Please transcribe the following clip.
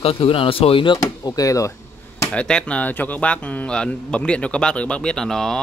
Các thứ là nó sôi nước ok rồi. Đấy, test cho các bác, bấm điện cho các bác để các bác biết là nó.